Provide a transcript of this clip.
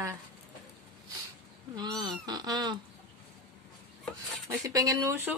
Masih pengen nyusu.